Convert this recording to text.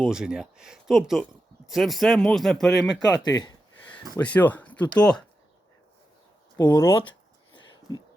Положення. Тобто це все можна перемикати. Ось о, тут о, поворот.